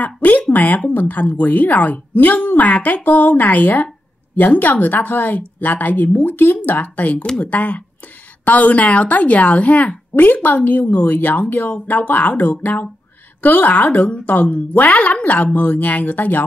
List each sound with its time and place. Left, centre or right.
0.0 s a woman's voice: left